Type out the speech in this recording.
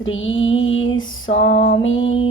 Shri Swami.